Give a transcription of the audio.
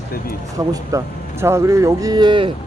사고 싶다. 자, 그리고 여기에.